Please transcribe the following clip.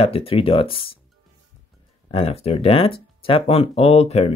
Tap the three dots, and after that, tap on all permissions.